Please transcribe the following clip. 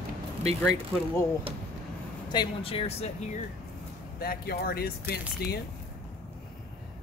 Be great to put a little table and chair set here. Backyard is fenced in.